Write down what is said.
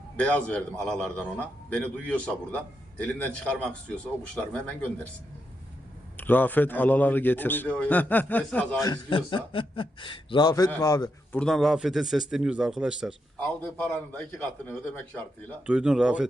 Beyaz verdim alalardan ona. Beni duyuyorsa burada, elinden çıkarmak istiyorsa o kuşlarımı hemen göndersin. Rafet alaları getir. Bu videoyu eskaza izliyorsa Rafet mi abi? Buradan Rafet'e sesleniyoruz arkadaşlar. Aldığı paranın da iki katını ödemek şartıyla. Duydun Rafet.